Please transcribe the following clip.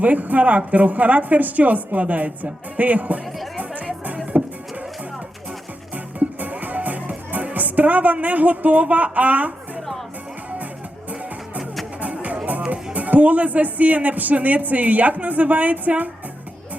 Характеру. Характер з чого складається? Тихо. Страва не готова, а поле засіяне пшеницею як називається?